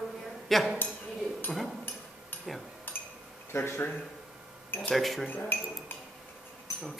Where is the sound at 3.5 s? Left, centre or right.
Left.